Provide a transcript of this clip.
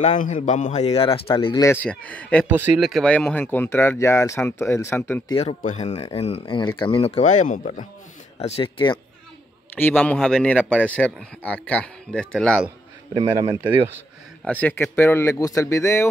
Ángel, vamos a llegar hasta la iglesia. Es posible que vayamos a encontrar ya el santo entierro, pues en el camino que vayamos, ¿verdad? Así es que, y vamos a venir a aparecer acá, de este lado, primeramente Dios. Así es que espero les guste el video.